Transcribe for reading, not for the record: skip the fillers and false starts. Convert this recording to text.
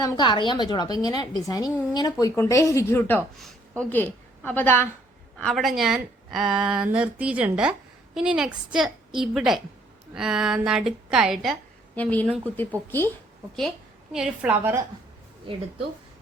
നമുക്ക് അറിയാൻ പറ്റുള്ളൂ. അപ്പോൾ ഇങ്ങനെ ഡിസൈനിങ് ഇങ്ങനെ പോയിക്കൊണ്ടേയിരിക്കും കേട്ടോ. ഓക്കെ, അപ്പോൾ ദാ അവിടെ ഞാൻ നിർത്തിയിട്ടുണ്ട്. ഇനി നെക്സ്റ്റ് ഇവിടെ നടുക്കായിട്ട് ഞാൻ വീണ്ടും കുത്തി പൊക്കി. ഓക്കെ, ഇനി ഒരു ഫ്ലവർ എടുത്തു.